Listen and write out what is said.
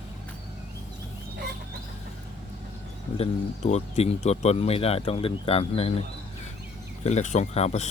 เล่นตัวจริงตัวตนไม่ได้ต้องเล่นการนี่ จะเรียกสงคราม